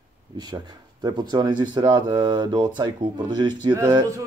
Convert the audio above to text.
Víš jak, to je potřeba nejdřív se dát do cajku, protože když přijdete.